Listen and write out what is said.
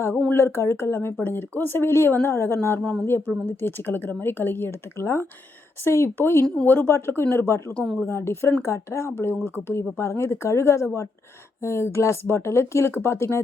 ஆகும். உள்ளே இருக்க அழுக்கு எல்லாமே படிஞ்சிருக்கும். ஸோ வெளியே வந்து அழகாக நார்மலாக வந்து எப்பவும் வந்து தேய்ச்சி கழுக்குற மாதிரி கழுகி எடுத்துக்கலாம். ஸோ இப்போது ஒரு பாட்டிலுக்கும் இன்னொரு பாட்டிலுக்கும் உங்களுக்கு நான் டிஃப்ரெண்ட் காட்டுறேன், அப்போ உங்களுக்கு புரியும். இப்போ பாருங்கள், இது கழுகாத கிளாஸ் பாட்டிலு. கீழே பார்த்தீங்கன்னா.